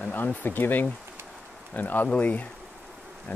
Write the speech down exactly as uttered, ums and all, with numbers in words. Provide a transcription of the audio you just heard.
And unforgiving and ugly.